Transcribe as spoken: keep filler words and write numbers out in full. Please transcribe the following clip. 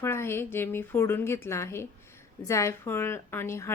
आहे जे मी फोडून घेतलं आहे. जायफळ आणि.